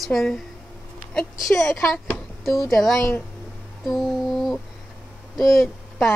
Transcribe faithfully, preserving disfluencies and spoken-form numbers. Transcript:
One. Actually, I can't do the line, do do it by.